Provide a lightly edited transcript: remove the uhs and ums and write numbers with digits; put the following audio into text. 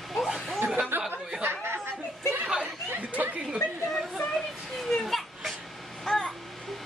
Grandma kuya. You talking. Excited she is.